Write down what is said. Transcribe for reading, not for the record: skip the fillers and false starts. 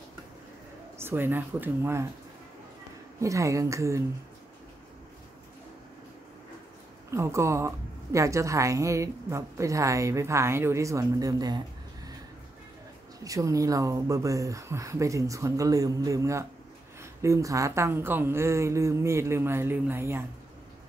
สวยนะพูดถึงว่า นี่ถ่ายกลางคืน เราก็อยากจะถ่ายให้แบบไปถ่ายไปผ่าให้ดูที่สวนเหมือนเดิมแต่ ช่วงนี้เราเบอร์ไปถึงสวนก็ลืมขาตั้งกล้องเอ้ยลืมมีดลืมอะไรลืมหลายอย่าง